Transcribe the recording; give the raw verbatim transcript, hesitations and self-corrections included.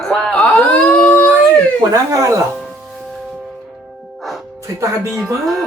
ว่า อ้าย หัวหน้างานเหรอสายตาดีมาก